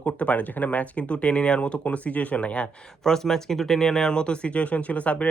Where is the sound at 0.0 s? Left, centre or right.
Left.